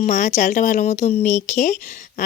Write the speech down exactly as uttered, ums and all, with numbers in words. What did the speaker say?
মা চালটা ভালো মতো মেখে।